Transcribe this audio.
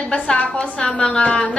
Nagbasa ako sa mga